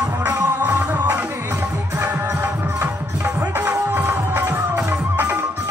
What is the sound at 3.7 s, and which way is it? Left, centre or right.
Music, right.